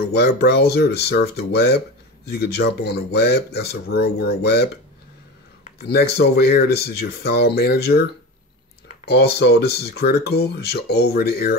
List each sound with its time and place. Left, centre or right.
0.0 s speech: left
5.8 s speech: left
9.0 s speech: left